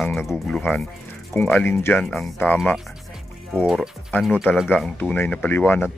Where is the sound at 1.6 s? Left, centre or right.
Left.